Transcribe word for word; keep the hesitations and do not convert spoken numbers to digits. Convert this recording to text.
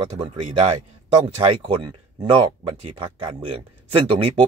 รัฐมนตรีได้ต้องใช้คนนอกบัญชีพรรคการเมืองซึ่งตรงนี้ปุ๊บ